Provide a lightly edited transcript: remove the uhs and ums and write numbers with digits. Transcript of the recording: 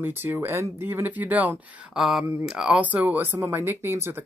Me to, and even if you don't. Also, some of my nicknames are the